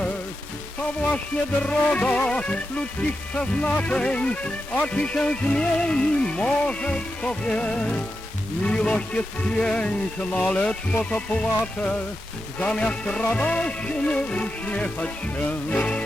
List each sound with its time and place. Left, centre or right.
1.6 s music: left